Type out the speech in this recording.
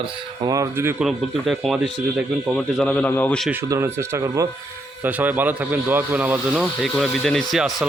আমার যদি কোনো ভুল ত্রুটি হয় ক্ষমা দৃষ্টিতে দেখবেন, কমেন্টে জানাবেন, আমি অবশ্যই শুধরানোর চেষ্টা করব। তো সবাই ভালো থাকবেন, দোয়া করবেন আমার জন্য। এই করে বিদায় নিচ্ছি। আসসালাম।